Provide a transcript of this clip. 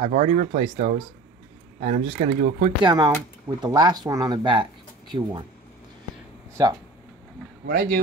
I've already replaced those, and I'm just going to do a quick demo with the last one on the back, Q1. So, what I do